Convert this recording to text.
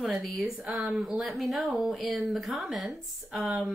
One of these, let me know in the comments.